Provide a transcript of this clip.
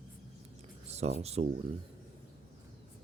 20